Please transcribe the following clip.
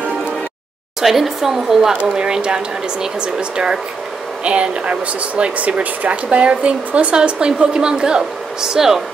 So I didn't film a whole lot when we were in Downtown Disney because it was dark and I was just like super distracted by everything. Plus I was playing Pokemon Go. So.